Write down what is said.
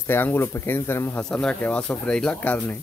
Este ángulo pequeño tenemos a Sandra que va a sofreír la carne.